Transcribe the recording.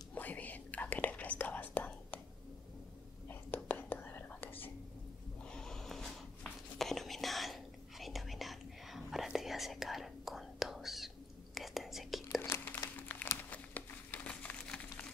Muy bien, a que refresca bastante. Estupendo, de verdad que sí. Fenomenal, fenomenal. Ahora te voy a secar con dos que estén sequitos.